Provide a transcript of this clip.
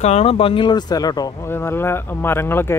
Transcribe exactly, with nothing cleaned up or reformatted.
കാണാൻ ഭംഗിയുള്ളൊരു സ്ഥലം കേട്ടോ. നല്ല മരങ്ങളൊക്കെ.